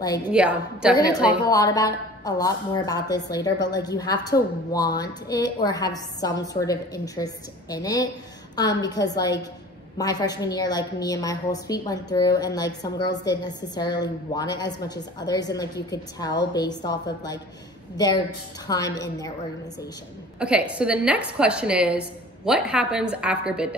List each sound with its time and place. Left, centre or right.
0.3 s a woman's voice: centre
1.5 s a woman's voice: centre
20.3 s a woman's voice: centre